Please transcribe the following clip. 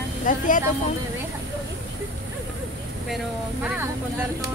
Las 7 son. Pero queremos contar todo.